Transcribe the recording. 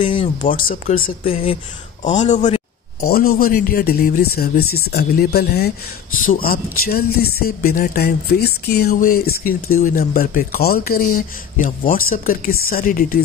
हैं, व्हाट्सअप कर सकते हैं। All over India delivery services available है। सो आप जल्दी से बिना टाइम वेस्ट किए हुए स्क्रीन पे हुए नंबर पे कॉल करिए या व्हाट्सअप करके सारी डिटेल्स।